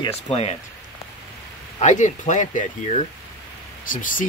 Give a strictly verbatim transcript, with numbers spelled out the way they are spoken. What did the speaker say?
Plant. I didn't plant that here. Some seed.